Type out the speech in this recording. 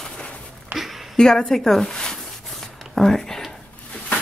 You gotta take the, all right.